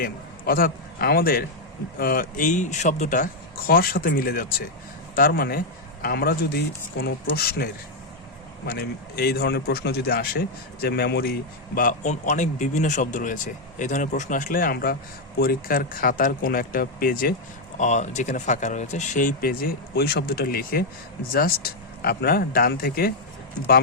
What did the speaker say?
অর্থাৎ আমাদের এই শব্দটা খর সাথে মিলে যাচ্ছে। তার মানে আমরা যদি কোনো প্রশ্নের, মানে এই ধরনের প্রশ্ন যদি আসে যে মেমোরি বা অনেক বিভিন্ন শব্দ রয়েছে, এই ধরনের প্রশ্ন আসলে আমরা পরীক্ষার খাতার কোনো একটা পেজে যেখানে ফাঁকা রয়েছে সেই পেজে ওই শব্দটা লিখে জাস্ট আপনারা ডান থেকে বাম।